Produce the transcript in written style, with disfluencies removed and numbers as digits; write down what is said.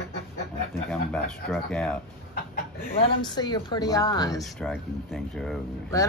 I think I'm about struck out. Let them see your pretty My eyes. Striking things are over. Let